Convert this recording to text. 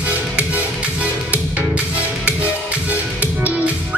(no speech)